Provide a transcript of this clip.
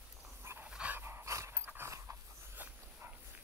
(no speech)